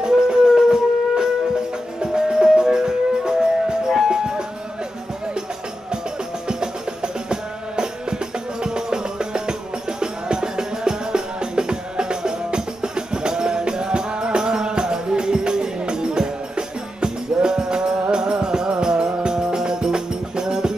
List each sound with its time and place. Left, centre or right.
0.0 s wind instrument: centre
2.0 s music: centre
6.4 s music: centre